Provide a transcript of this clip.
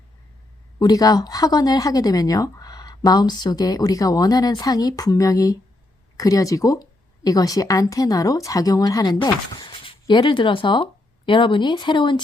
우리가 확언을 하게 되면요, 마음속에 우리가 원하는 상이 분명히 그려지고 이것이 안테나로 작용을 하는데, 예를 들어서 여러분이 새로운